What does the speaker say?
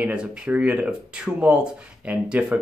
As a period of tumult and difficulty.